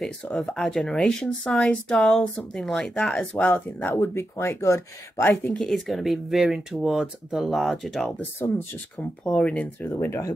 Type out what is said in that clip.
sort of our generation size doll, something like that as well. I think that would be quite good, but I think it is going to be veering towards the larger doll. The sun's just come pouring in through the window. I hope